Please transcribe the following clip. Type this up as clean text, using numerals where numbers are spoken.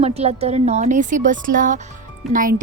म्हटलं तर non AC बसला 90.